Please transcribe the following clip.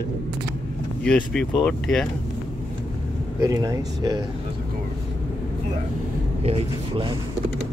USB port, yeah. Very nice, yeah. That's the cover. Yeah, it's flat.